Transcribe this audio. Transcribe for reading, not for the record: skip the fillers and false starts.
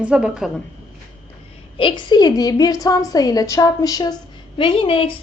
Bakalım. Eksi 7'yi bir tam sayıyla çarpmışız ve yine eksi